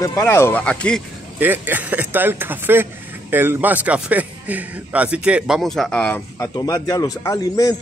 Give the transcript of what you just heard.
Preparado. Aquí está el café, el más café. Así que vamos a tomar ya los alimentos.